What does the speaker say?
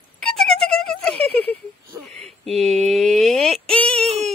ଏ।